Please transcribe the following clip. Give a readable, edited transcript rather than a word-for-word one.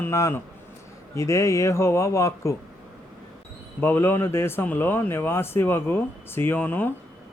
ఉన్నాను. ఇదే యెహోవా వాక్కు. బబులోను దేశంలో నివాసివగు సీయోను.